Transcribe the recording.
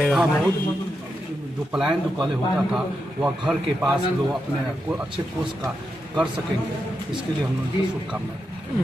हाँ, बहुत जो पलायन जो पहले होता था वह घर के पास लोग अपने अच्छे कोर्स का कर सकेंगे, इसके लिए हम लोग शुभकामनाएं।